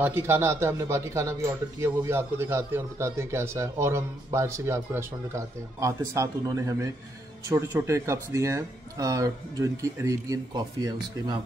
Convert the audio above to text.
बाकी खाना आता है, हमने बाकी खाना भी ऑर्डर किया, वो भी आपको दिखाते हैं और बताते हैं कैसा है, और हम बाहर से भी आपको रेस्टोरेंट दिखाते हैं। आते साथ उन्होंने हमें छोटे छोटे कप्स दिए हैं जो इनकी अरेबियन कॉफ़ी है उसके मैं।